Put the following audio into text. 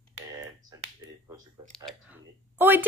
and sent a post request back to me. Oh, I